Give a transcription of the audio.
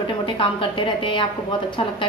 छोटे मोटे काम करते रहते हैं या आपको बहुत अच्छा लगता है।